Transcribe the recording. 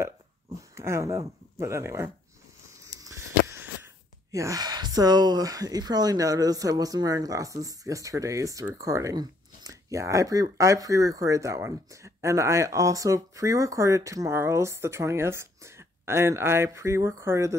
I don't know, but anyway. Yeah, so you probably noticed I wasn't wearing glasses yesterday's recording. Yeah, I pre-recorded that one. And I also pre-recorded tomorrow's, the 20th. And I pre-recorded the